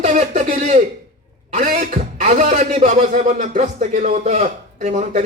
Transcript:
व्यक्त केली. अनेक आजारांनी बाबासाहेबांना ग्रस्त केलं होतं आणि म्हणून त्यांनी.